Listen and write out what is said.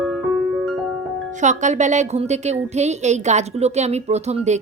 সকালবেলায় ঘুম থেকে উঠেই এই গাছগুলোকে আমি প্রথম।